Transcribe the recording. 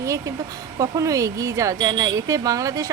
নিয়ে কিন্তু কখনো এগিয়ে যাওয়া যায় না। এতে বাংলাদেশ।